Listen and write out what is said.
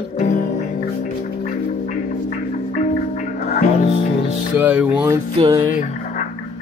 I just wanna say one thing.